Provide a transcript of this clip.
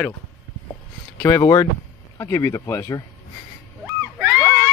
Can we have a word? I'll give you the pleasure.